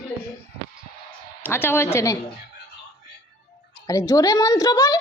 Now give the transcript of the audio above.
আচ্ছা হয়েছে নে। আরে জোরে মন্ত্র বল।